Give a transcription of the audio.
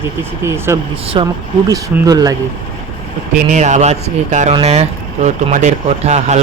যেতে যেতে এসব দৃশ্য আমার খুবই সুন্দর লাগে। ট্রেনের আওয়াজের কারণে তো তোমাদের কথা।